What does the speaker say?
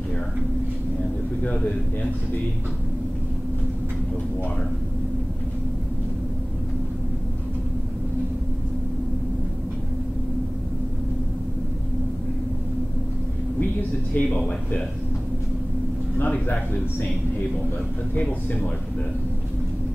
Here. And if we go to density of water, we use a table like this. Not exactly the same table, but a table similar to this.